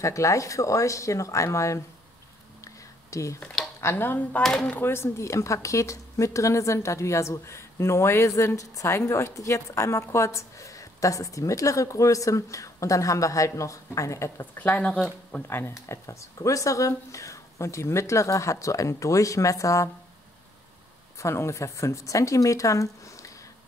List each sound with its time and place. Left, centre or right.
0.0 s speech: left
2.6 s a sound: left
3.8 s speech: left
4.4 s speech: centre
4.6 s speech: left
14.4 s speech: left
21.2 s speech: left